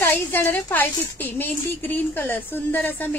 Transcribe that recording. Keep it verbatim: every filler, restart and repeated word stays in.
Price जाणार आहे five fifty. Mehndi green colour, सुंदर असा.